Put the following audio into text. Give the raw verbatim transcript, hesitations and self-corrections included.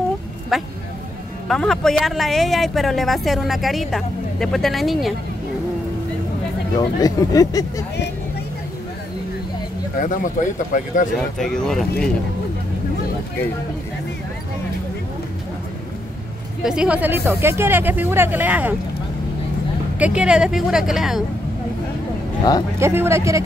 Bye. Vamos a apoyarla a ella, pero le va a hacer una carita después de la niña. Yo Ahí andamos toallitas para quitarse. Ya, seguidores míos. Pues sí, Joselito, ¿qué quiere? ¿Qué figura que le hagan? ¿Qué quiere de figura que le hagan? ¿Ah? ¿Qué figura quiere?